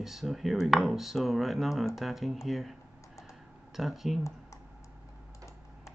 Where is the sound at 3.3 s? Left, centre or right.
Centre.